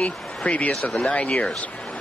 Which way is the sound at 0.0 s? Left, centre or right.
Left.